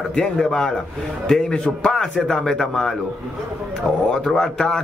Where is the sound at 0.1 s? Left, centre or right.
Centre.